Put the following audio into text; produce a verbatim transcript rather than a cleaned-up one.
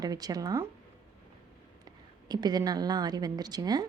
வச்சிடலாம். இப்போ இது நல்லா ஆறி வந்துருச்சுங்க.